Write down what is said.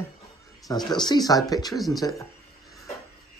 It's a nice little seaside picture, isn't it?